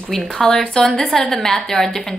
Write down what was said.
Green color. So on this side of the mat there are different